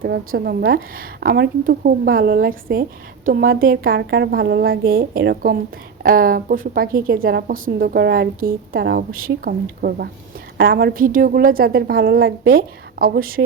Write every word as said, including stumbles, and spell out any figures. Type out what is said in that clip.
পাচ্ছ তোমরা, আমার কিন্তু খুব ভালো লাগছে। তোমাদের কার কার ভালো লাগে এরকম পশু পাখিকে যারা পছন্দ করো আর কি, তারা অবশ্যই কমেন্ট করবা। আর আমার ভিডিওগুলো যাদের ভালো লাগবে অবশ্যই।